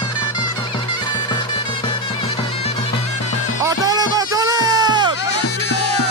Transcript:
Atalım atalım!